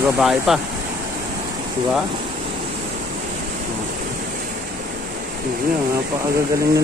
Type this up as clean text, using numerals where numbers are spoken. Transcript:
Babae pa. Diba? Oh. Yun, napakagagaling.